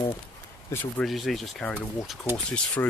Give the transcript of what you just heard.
Little bridges, these just carry the watercourses through.